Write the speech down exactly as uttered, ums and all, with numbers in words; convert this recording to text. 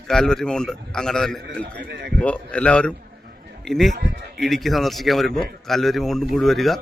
Calvary mount അങ്ങനെ തന്നെ നിൽക്കും. അപ്പോൾ എല്ലാവരും ഇനി ഇടുക്കി സന്ദർശിക്കാൻ വരുമ്പോൾ കാൽവരി മൗണ്ടും കൂടി വരിക.